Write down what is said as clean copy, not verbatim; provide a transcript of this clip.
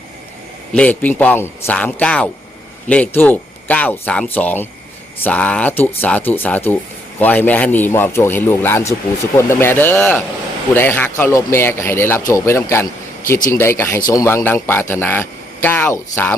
เลขปิงปอง 39 เลขธูป 932 สาธุ สาธุ สาธุ ขอให้แม่ฮันนี่มอบโชคให้ลูกหลานสุผู้สุคนนะแม่เด้อ ผู้ใดฮักเคารพแม่ก็ให้ได้รับโชคไปนำกัน คิดสิ่งใดก็ให้สมหวังดังปรารถนา 93